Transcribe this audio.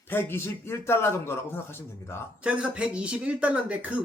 121달러 정도라고 생각하시면 됩니다. 자, 여기서 121달러인데 그